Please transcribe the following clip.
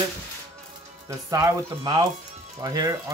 The side with the mouth right here.